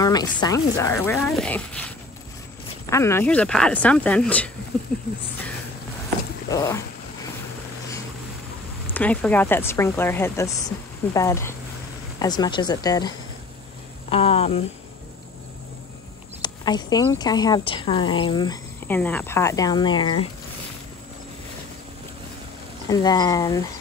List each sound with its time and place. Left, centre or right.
0.0 s speech: centre
6.5 s speech: centre
8.9 s speech: centre
16.3 s speech: centre
22.8 s speech: centre